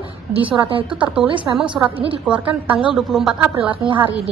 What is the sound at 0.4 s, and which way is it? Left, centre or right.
Speech, right.